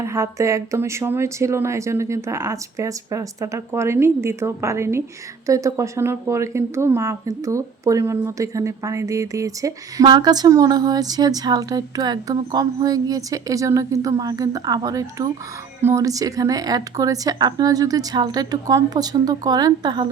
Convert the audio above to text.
হাতে একদমই সময় ছিল না, এই জন্য কিন্তু আজ পেঁয়াজ বেরেস্তাটা করেনি, দিতেও পারেনি। তো এই তো কষানোর পরে কিন্তু মা কিন্তু পরিমাণ মতো এখানে পানি দিয়ে দিয়েছে। মার কাছে মনে হয়েছে ঝালটা একটু একদম কম হয়ে গিয়েছে, এজন্য কিন্তু মা কিন্তু আবারও একটু মরিচ এখানে অ্যাড করেছে। আপনারা যদি ঝালটা একটু কম পছন্দ করেন তাহলে।